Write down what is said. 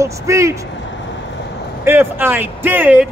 Speech. If I did,